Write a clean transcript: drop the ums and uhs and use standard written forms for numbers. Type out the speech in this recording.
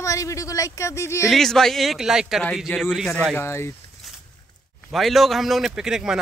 हमारी वीडियो को लाइक कर दीजिए प्लीज भाई, एक लाइक कर दीजिए जरूर करें भाई। भाई लोग हम लोग ने पिकनिक मना।